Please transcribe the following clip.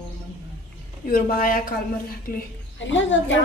ಇವ್ರ ಬಾಯ ಕಾಲ್ ಮರಿ ಹಾಕ್ಲಿ.